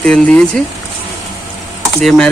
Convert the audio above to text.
তেল দিয়েছি, দিয়ে।